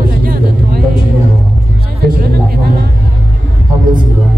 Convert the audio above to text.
Không.